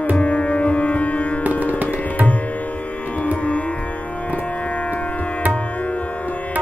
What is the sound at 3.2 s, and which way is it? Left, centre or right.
Music, left.